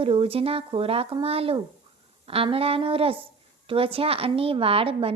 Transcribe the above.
રોજના ખોરાકમાં લો. આમળાનો રસ ત્વચા અને વાળ.